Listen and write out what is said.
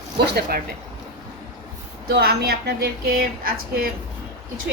বসতে পারবে। তো আমি আপনাদেরকে আজকে কিছু